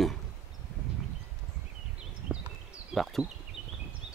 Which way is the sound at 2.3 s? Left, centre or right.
Right.